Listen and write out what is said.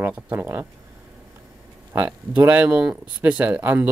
らったのかな。はい。ドラえもんスペシャル。